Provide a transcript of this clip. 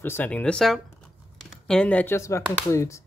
For sending this out. And that just about concludes.